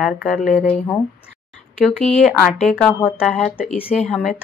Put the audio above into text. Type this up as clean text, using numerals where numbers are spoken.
कर ले रही हूँ। क्योंकि ये आटे का होता है तो इसे हमें।